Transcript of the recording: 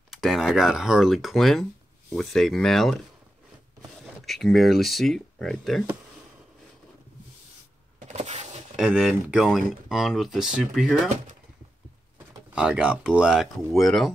Then I got Harley Quinn with a mallet, which you can barely see right there. And then going on with the superhero, I got Black Widow.